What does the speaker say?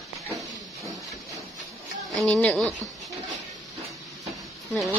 ອັນນີ້ໜຶ້ງ